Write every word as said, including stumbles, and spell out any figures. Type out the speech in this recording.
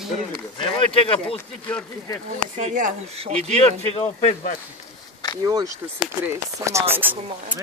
Nemojte ga pustiti, otiće kući. Idiot će ga opet baciti. Joj, što se trese, majko moja.